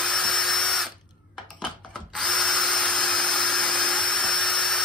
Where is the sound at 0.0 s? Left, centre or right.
Centre.